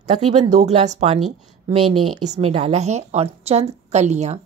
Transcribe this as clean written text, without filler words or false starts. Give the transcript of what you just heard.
तकरीबन 2 ग्लास पानी मैंने इसमें डाला है और चंद कलियां।